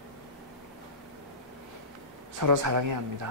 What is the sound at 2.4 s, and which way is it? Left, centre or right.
Speech, right.